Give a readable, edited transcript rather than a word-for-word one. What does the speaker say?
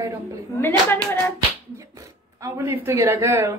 Dumpling. Me never know that. Yeah. And we live together, girl.